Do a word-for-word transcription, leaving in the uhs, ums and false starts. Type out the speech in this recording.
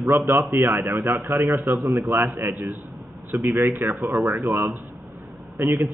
Rubbed off the iDye without cutting ourselves on the glass edges, so be very careful or wear gloves. And you can